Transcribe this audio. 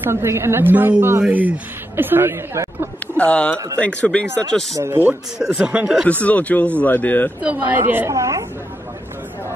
Something, and that's no way. It's like, Thanks for being such a sport, Xander. This is all Jules' idea. It's all my idea.